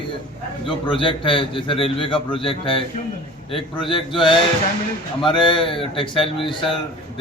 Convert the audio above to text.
जो प्रोजेक्ट है, जैसे रेलवे का प्रोजेक्ट है, एक प्रोजेक्ट जो है हमारे टेक्सटाइल मिनिस्टर।